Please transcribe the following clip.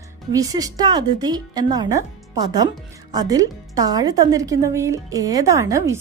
വിശിഷ്ട അതിഥി എന്നാണ് പദം. അതിൽ താഴെ തന്നിരിക്കുന്നവയിൽ ഏതാണ്?